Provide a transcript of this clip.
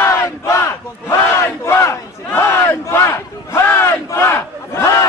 Ганьба! Ганьба! Ганьба! Ганьба!